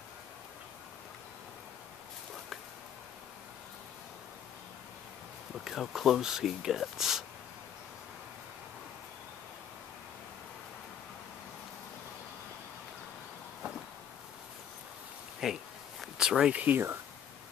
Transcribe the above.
Look. Look how close he gets. Hey, it's right here.